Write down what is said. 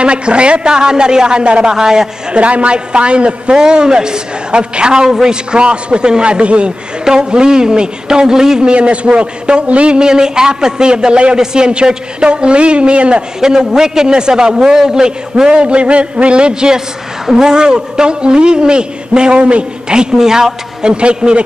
Might find the fullness of Calvary's cross within my being. Don't leave me. Don't leave me in this world. Don't leave me in the apathy of the Laodicean church. Don't leave me in the wickedness of a worldly, religious world. Don't leave me, Naomi. Take me out and take me to